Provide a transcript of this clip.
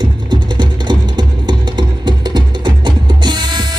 (no speech)